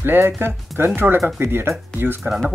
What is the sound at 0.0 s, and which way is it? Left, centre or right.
Speech, right.